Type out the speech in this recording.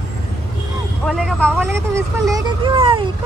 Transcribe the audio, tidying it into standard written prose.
बोलेगा बाबा, बोलेगा तुम इसको लेके क्यों आई?